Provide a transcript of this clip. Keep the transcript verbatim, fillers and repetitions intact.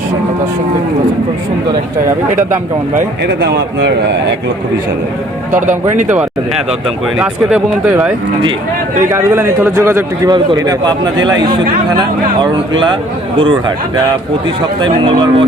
দর্শক দেখতে পাচ্ছেন খুব সুন্দর একটা গাভি। এটার দাম কেমন ভাই? এটা দাম আপনার আহ, এক লক্ষ বিশ হাজার। দরদাম করে নিতে পারবে? হ্যাঁ, দরদাম করে নিতে আজকে তো পর্যন্তই ভাই। জি। এই গাভিগুলো নিতে হলে যোগাযোগটা কিভাবে করবে? এটা পাবনা জেলা, ঈশ্বরদী থানা, অরণখোলা গরুর হাট। এটা প্রতি সপ্তাহে মঙ্গলবার বসে।